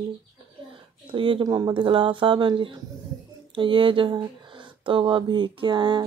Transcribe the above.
तो ये जो मोहम्मद इखलास साहब हैं जी, ये जो है तो वह भीग के आए हैं।